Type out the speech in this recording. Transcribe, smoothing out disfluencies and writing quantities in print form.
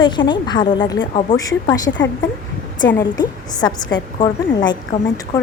এখানেই ভালো লাগলে অবশ্যই পাশে থাকবেন, চ্যানেলটি সাবস্ক্রাইব করবেন, লাইক কমেন্ট করবেন।